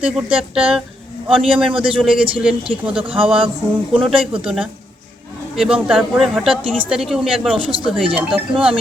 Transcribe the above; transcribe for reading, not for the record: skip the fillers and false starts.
করতে একটা অনিয়মের মধ্যে চলে গেছিলেন, ঠিকমতো খাওয়া ঘুম কোনোটাই হতো না। এবং তারপরে হঠাৎ 30 তারিখে উনি একবার অসুস্থ হয়ে যান, তখনও আমি।